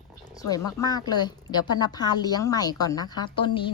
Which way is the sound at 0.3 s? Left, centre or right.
Centre.